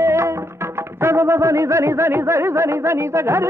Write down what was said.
ச ச சனி சனி சனி சரி சனி சனி ச கரி.